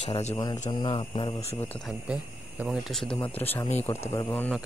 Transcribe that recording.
সারা জীবনের জন্য আপনার বশীভূত থাকবে এবং এটা শুধুমাত্র স্বামীই করতে পারবে, অন্য।